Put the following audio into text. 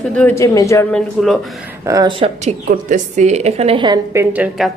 শুধু ওই যে মেজারমেন্টগুলো সব ঠিক করতেছি। এখানে হ্যান্ড পেন্টের কাজ।